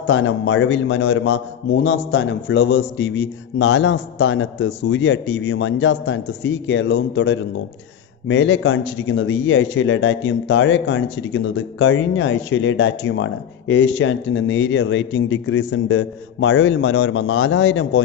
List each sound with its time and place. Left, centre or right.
0.0 s a man's voice: left